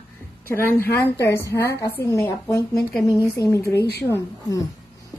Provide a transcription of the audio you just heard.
Charan Hunters, ha? Kasi may appointment kami ngayon sa immigration.